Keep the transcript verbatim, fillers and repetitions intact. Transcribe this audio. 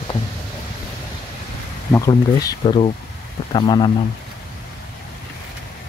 Maklum guys, baru pertama nanam.